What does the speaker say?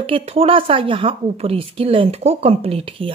के थोड़ा सा यहाँ ऊपर इसकी लेंथ को कंप्लीट किया।